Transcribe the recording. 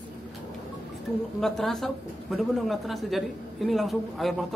Itu nggak terasa, benar-benar nggak terasa. Jadi ini langsung air mata.